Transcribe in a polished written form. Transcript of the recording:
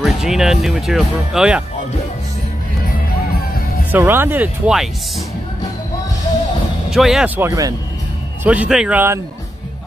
Regina, new material for, oh yeah. So Ron did it twice. Joy S, welcome in. So what'd you think, Ron?